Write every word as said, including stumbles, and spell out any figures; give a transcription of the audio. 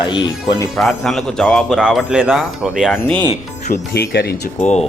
కొన్ని ప్రార్థనలకు జవాబు రావట్లేదా? హృదయాన్ని శుద్ధీకరించుకో.